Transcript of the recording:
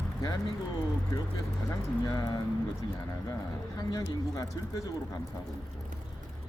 대한민국 교육부에서 가장 중요한 것 중에 하나가 학령 인구가 절대적으로 감소하고 있고.